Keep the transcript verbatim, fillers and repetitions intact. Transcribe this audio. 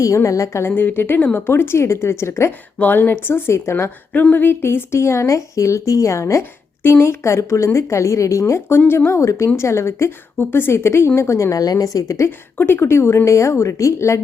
நல்லா கலந்து விட்டுட்டு நம்ம பொடிச்சு எடுத்து வச்சிருக்கிற வால்நட்ஸும் சேர்த்தோன்னா ரொம்பவே டேஸ்டியான ஹெல்த்தியான திணை கருப்புளுந்து களி ரெடிங்க. கொஞ்சமாக ஒரு பிஞ்ச் அளவுக்கு உப்பு சேர்த்துட்டு இன்னும் கொஞ்சம் நல்லெண்ணெய் சேர்த்துட்டு குட்டி குட்டி உருண்டையாக உருட்டி லட்டு.